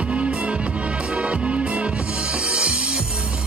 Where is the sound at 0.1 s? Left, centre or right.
Right.